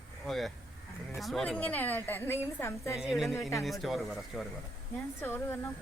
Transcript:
Okay. നമ്മളിങ്ങനെയാണ് കേട്ടോ, എന്തെങ്കിലും സംസാരിച്ച് ഇവിടെ നിന്ന് വിട്ട് അങ്ങോട്ട്. സ്റ്റോറി പറ, സ്റ്റോറി പറ. ഞാൻ സ്റ്റോറി പറഞ്ഞാൽ.